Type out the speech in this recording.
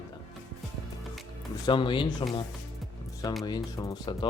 У всьому іншому все добре.